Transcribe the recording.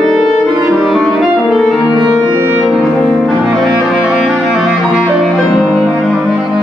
(no speech)